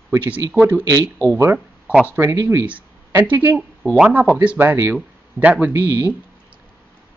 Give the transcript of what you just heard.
which is equal to 8 over cos 20 degrees. And taking 1/2 of this value, that would be